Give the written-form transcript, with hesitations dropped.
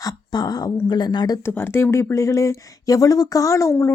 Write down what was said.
அப்பா உங்களை நடத்துவார். தேவனுடைய பிள்ளைகளே, எவ்வளவு காலம் உங்களுடைய